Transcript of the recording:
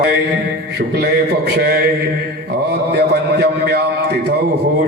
શુક્લે પક્ષે અદ્ય પંચમ્યાં તિથૌ.